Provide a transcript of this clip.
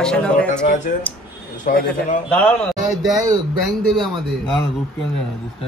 টাকা আছে, সবাই দেখে নাও। দেয় ব্যাংক দেবে আমাদের। না না, দুধ কেন না।